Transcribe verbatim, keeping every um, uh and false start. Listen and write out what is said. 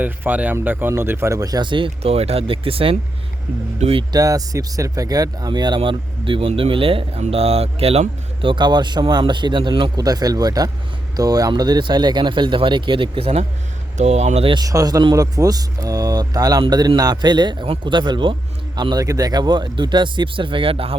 পারে আমরা এখন নদীর পাড়ে বসে আছি। তো এটা দেখতেছেন দুইটা চিপসের প্যাকেট, আমি আর আমার দুই বন্ধু মিলে আমরা খেলাম। তো খাওয়ার সময় আমরা সিদ্ধান্ত নিলাম কোথায় ফেলবো এটা। তো আমরা যদি চাইলে এখানে ফেলতে পারি, কেউ দেখতেছে না। তো আমাদেরকে সচেতনমূলক পোস্ট, তাহলে আমরা যদি না ফেলে এখন কোথায় ফেলবো আপনাদেরকে দেখাবো। দুইটা চিপসের প্যাকেট।